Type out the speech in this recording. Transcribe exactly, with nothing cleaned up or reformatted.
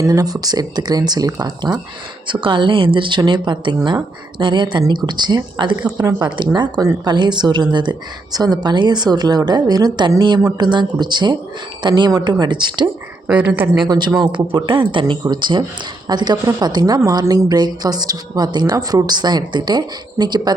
என்னென்ன ஃபுட்ஸ் எடுத்துக்கிறேன்னு சொல்லி பார்க்கலாம். ஸோ காலைல எந்திரிச்சோன்னே பார்த்திங்கன்னா நிறையா தண்ணி குடித்தேன். அதுக்கப்புறம் பார்த்திங்கன்னா கொஞ்சம் பழைய சோறு இருந்தது. ஸோ அந்த பழைய சோறில் விட வெறும் தண்ணியை மட்டும்தான் குடித்தேன். தண்ணியை மட்டும் வடிச்சிட்டு வெறும் தண்ணியை கொஞ்சமாக உப்பு போட்டு அந்த தண்ணி குடித்தேன். அதுக்கப்புறம் பார்த்திங்கன்னா மார்னிங் பிரேக்ஃபாஸ்ட் பார்த்திங்கன்னா ஃப்ரூட்ஸ் தான் எடுத்துக்கிட்டேன். இன்றைக்கி.